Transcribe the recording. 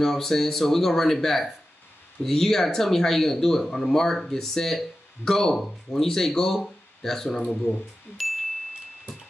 Know what I'm saying? So we're gonna run it back. You gotta tell me how you're gonna do it. On the mark, get set, go. When you say go, that's when I'm gonna go.